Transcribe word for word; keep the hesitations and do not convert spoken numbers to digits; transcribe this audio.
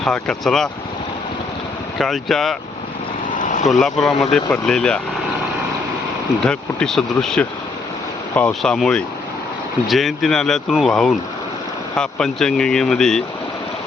हा कचरा कालच्या कोल्हापुरामध्ये पडलेल्या ढगफुटी सदृश्य पावसामुळे जयंती नाल्यातून वाहून हा पंचगंगेमध्ये.